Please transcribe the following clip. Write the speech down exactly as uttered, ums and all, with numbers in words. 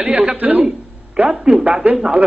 ليه يا كابتن اهو. كابتن بعد اذن حضرتك.